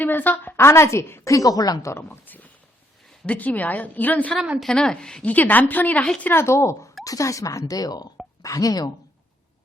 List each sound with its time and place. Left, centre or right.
0.0 s a woman's voice: left
1.2 s a woman's voice: left
1.9 s a woman's voice: left
4.6 s a woman's voice: centre
5.3 s a woman's voice: left
6.2 s a woman's voice: left
7.6 s speech: left
8.4 s a woman's voice: left